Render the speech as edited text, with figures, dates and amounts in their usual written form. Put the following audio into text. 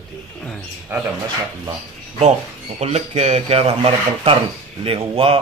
هذا ما شاء الله. Bon، نقول لك كاين راه مرض القرن اللي هو.